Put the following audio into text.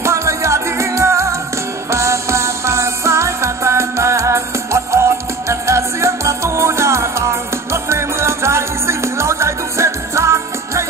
มารยาทดีงาม8 8 8 สาย8 8 8ออดออดแอดแอดเสียงประตูหน้าต่างรถในเมืองไทยสิ่งเราใจทุกเส้นทางให้